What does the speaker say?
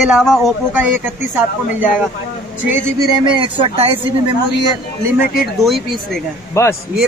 अलावा ओप्पो का A31 आपको मिल जाएगा, 6 GB RAM है, 128 GB memory है, लिमिटेड 2 ही पीस रहेगा बस। ये।